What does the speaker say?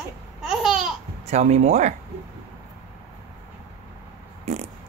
Tell me more.